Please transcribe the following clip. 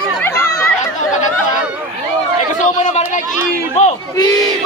Paganto, paganto ha. Eh gusto mo na marinig, Ibo! Ibo!